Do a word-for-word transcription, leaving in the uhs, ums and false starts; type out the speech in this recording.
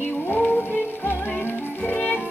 Узенькой.